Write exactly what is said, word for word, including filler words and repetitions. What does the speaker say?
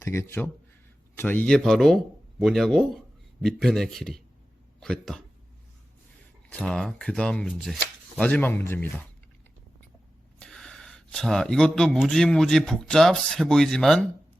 되겠죠? 자, 이게 바로 뭐냐고? 밑변의 길이 구했다. 자, 그 다음 문제. 마지막 문제입니다. 자, 이것도 무지무지 복잡해 보이지만.